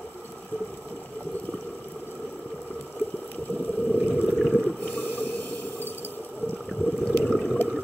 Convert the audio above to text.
(no speech)